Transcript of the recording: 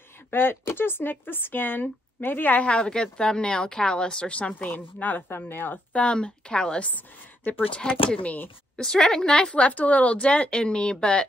But it just nicked the skin. Maybe I have a good thumbnail callus or something. Not a thumbnail, a thumb callus that protected me. The ceramic knife left a little dent in me, but